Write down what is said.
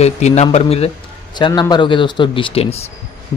3 number मिल रहे। 4 number हो गया दोस्तों डिस्टेंस।